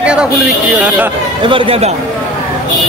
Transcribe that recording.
গাঁদা ফুল বিক্রি হচ্ছে। এবার গাঁদা।